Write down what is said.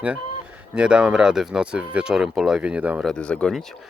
Nie? Nie dałem rady w nocy, wieczorem po live nie dałem rady zagonić.